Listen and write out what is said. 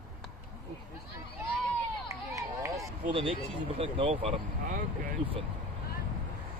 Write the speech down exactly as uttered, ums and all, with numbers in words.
For the next season begin ek nou al warm Okay. oefen.